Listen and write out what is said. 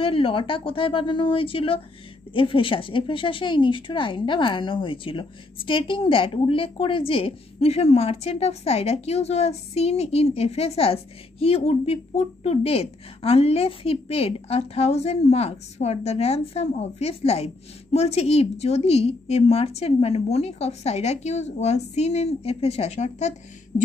লটা কোথায় বানানো হয়েছিল? এফেসাস। এফেসাসে এই নিষ্ঠুর আইনটা বানানো হয়েছিল। স্টেটিং that, উল্লেখ করে যে, if a merchant of Syracuse was seen in Ephesus, he would be put to death unless he paid 1,000 marks for the ransom of his life. বলছে ইফ, যদি, এ মার্চেন্ট মানে বণিক, of Syracuse was seen in Ephesus, অর্থাৎ।